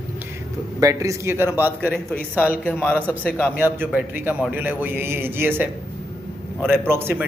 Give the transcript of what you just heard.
तो बैटरीज़ की अगर हम बात करें तो इस साल के हमारा सबसे कामयाब जो बैटरी का मॉड्यूल है वो यही AGS है और अप्रॉक्सीमेटली।